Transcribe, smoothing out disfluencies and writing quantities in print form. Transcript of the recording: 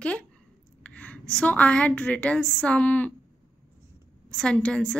Okay, so I had written some sentences.